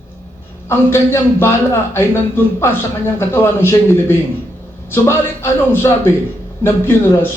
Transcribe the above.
Ang kanyang bala ay nandun pa sa kanyang katawan nung siya'y nilibing. Subalit anong sabi ng funeral